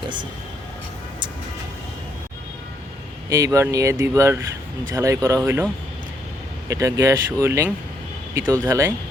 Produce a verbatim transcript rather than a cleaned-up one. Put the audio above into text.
আছে। এইবার নিয়ে দুইবার ঝালাই করা হইল। এটা গ্যাস ওয়েল্ডিং, পিতল ঝালাই।